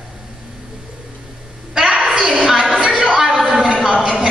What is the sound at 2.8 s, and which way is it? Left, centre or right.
Music, right.